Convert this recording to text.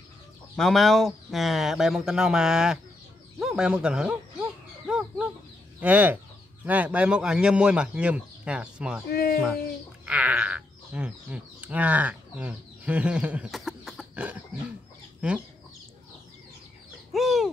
មកមកណែបែរមុខទៅណោមកនោះបែរមុខទៅណោនោះអេណែបែរមុខអាញឹមមួយមកញឹមអាស្មើស្មើអាអា។